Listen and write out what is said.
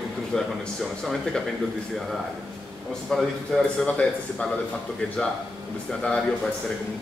Contenuto della connessione, solamente capendo il destinatario. Quando si parla di tutela della riservatezza si parla del fatto che già un destinatario può essere comunque.